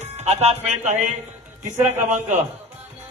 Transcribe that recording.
आता मिळत आहे तिसरा क्रमांक.